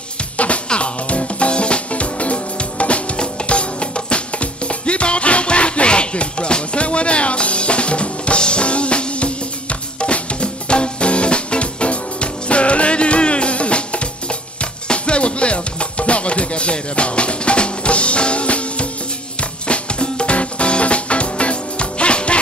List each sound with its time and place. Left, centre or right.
0.7 s music: left